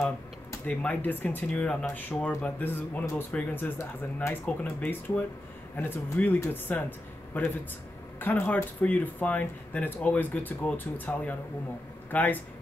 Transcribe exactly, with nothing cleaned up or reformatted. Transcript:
They might discontinue it, I'm not sure, but this is one of those fragrances that has a nice coconut base to it, and it's a really good scent. But if it's kind of hard for you to find, then it's always good to go to Italiano Uomo. Guys,